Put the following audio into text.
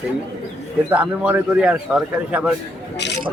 কিন্তু আমি মনে করি আর সরকারি সেবার।